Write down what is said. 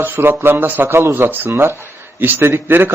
Suratlarında sakal uzatsınlar, istedikleri.